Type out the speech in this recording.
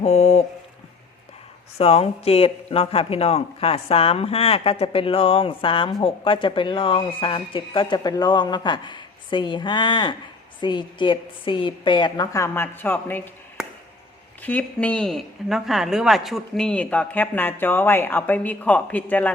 6 27เนาะค่ะพี่น้องค่ะ35ก็จะเป็นรอง36ก็จะเป็นรอง37ก็จะเป็นรองเนาะค่ะ45 47 48เนาะค่ะมักชอบใน คลิปนี้เนาะค่ะหรือว่าชุดนี้ก็แคปหน้าจอไว้เอาไปวิเคราะห์พิจาร